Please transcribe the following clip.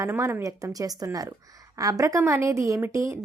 అనుమానం వ్యక్తం చేస్తున్నారు. అభ్రకం అనేది ఏమిటి?